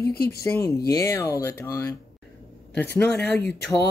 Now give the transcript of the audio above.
You keep saying yeah all the time. That's not how you talk.